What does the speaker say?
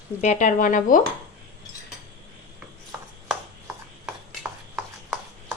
Batter বানাবো।